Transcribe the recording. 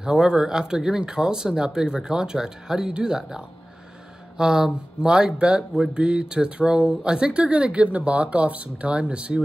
However, after giving Karlsson that big of a contract, how do you do that now? My bet would be to throw... I think they're going to give Nabokov some time to see what